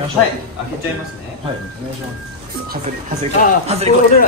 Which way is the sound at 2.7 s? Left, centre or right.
Right.